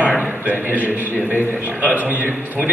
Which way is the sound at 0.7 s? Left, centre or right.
Right.